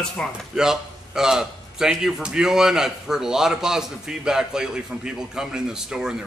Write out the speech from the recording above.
That's fine. Yep. Thank you for viewing. I've heard a lot of positive feedback lately from people coming in the store and they're